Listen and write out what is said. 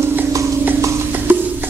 (no speech)